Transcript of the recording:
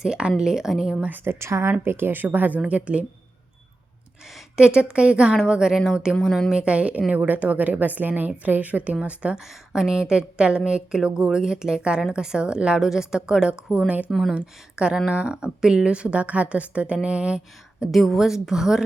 आणले आणि मस्त छानपैकी असे भाजून घेतले. त्याच्यात काही घाण वगैरे नव्हती म्हणून मी काही निवडत वगैरे बसले नाही, फ्रेश होती मस्त. आणि त्याला मी 1 किलो गूळ घेतले, कारण कसं लाडू जास्त कडक होऊ नयेत म्हणून, कारण पिल्लूसुद्धा खात असतं, त्याने दिवसभर.